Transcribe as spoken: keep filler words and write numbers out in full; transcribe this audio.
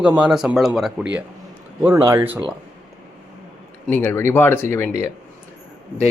சம்பளம் வரக்கூடிய ஒரு நாள் சொல்லலாம். நீங்கள் வழிபாடு செய்ய வேண்டிய.